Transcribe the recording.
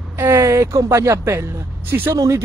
E compagnia bella si sono uniti.